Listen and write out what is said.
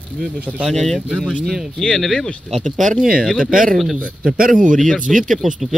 Питання Вибачте, що є? Вибачте. Ні, Ні, не вибачте. А тепер ні, а Діло принципу тепер. Тепер говоріть, звідки поступила.